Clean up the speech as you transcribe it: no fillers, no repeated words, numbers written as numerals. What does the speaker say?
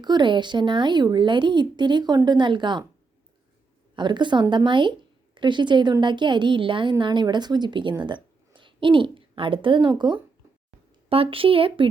റേഷനായി ഉള്ളരി ഇത്തിരി കൊണ്ടു നൽകാം. അവർക്ക് സ്വന്തമായി കൃഷി ചെയ്തുണ്ടാക്കിയ അരിയില്ല എന്നാണ് ഇവിടെ സൂചിപ്പിക്കുന്നത്. ഇനി അടുത്തത് നോക്കൂ. പക്ഷിയെ.